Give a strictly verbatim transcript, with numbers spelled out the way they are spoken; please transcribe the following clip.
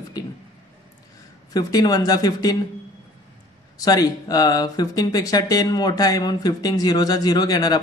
Fifteen fifteen one za fifteen sorry फिफ्टीनपेक्षा ten मोठा आहे म्हणून फिफ्टीन झिरोचा झिरो घेणार.